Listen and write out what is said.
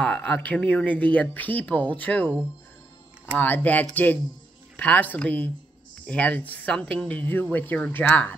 A community of people, too, that did possibly have something to do with your job.